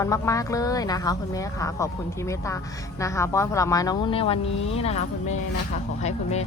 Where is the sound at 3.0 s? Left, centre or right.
Centre.